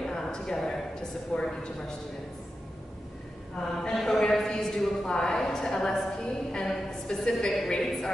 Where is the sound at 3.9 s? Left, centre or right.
Centre.